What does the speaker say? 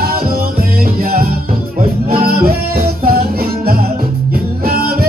Lado de ella, pues la veo tan linda, quien la ve.